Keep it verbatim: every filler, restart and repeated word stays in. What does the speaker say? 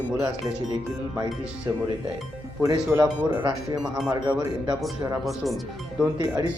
मुलं असल्याची देखील माहिती समोर येत आहे. पुणे सोलापूर राष्ट्रीय महामार्गावर इंदापूर शहरापासून दोन ते अडीच.